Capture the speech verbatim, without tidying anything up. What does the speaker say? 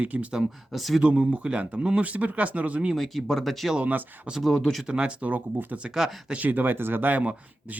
Якимсь там свідомим ухилянтом. Ну, ми ж всі прекрасно розуміємо, який бардачело у нас, особливо до чотирнадцятого року, був Т Ц К. Та ще й давайте згадаємо.